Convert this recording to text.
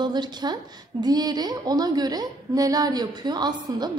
Azalırken diğeri ona göre neler yapıyor? Aslında.